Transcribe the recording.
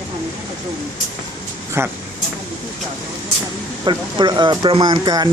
ครับ ประมาณการ